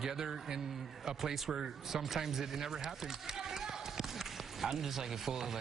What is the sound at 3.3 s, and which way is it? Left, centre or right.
Basketball bounce, centre.